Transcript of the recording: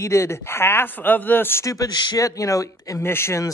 Half of the stupid shit, you know, emissions.